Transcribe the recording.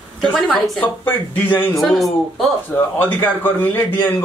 त्यो पनि भनेको छैन। सबै डिजाइन हो, अधिकार कर्मीले डिजाइन।